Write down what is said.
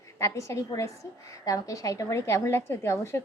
তাঁতের শাড়ি পরে এসেছি। তো আমাকে শাড়িটা পরে কেমন লাগছে অতি অবশ্যই।